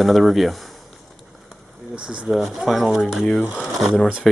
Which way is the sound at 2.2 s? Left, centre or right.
Centre.